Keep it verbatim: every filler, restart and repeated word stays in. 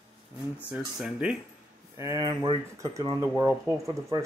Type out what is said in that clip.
And there's Cindy. And we're cooking on the Whirlpool for the first